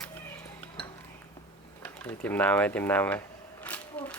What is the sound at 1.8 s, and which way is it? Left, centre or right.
Speech, centre.